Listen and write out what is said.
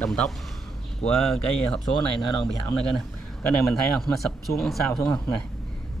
Đồng tốc của cái hộp số này nó đang bị hỏng này cái này. Cái này mình thấy không, nó sập xuống sau xuống không này.